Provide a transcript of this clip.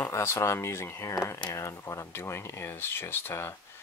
That's what I'm using here, and what I'm doing is just